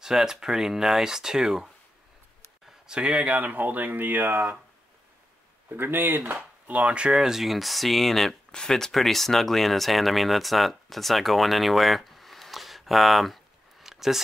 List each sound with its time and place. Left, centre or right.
0.0 s speech: centre
2.9 s speech: right
3.3 s speech: right
5.7 s speech: right
6.7 s speech: right
7.2 s speech: centre
8.5 s speech: centre